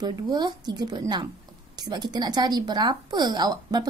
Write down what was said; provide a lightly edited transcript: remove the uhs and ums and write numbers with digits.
22, 36. Sebab kita nak cari berapa